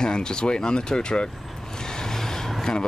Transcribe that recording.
And just waiting on the tow truck. Kind of a